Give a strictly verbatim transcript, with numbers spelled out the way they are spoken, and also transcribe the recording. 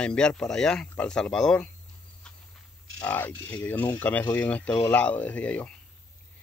Enviar para allá, para El Salvador. Ay, dije yo, yo nunca me subí en este volado, decía yo.